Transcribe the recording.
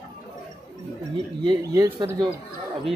ये सर जो अभी।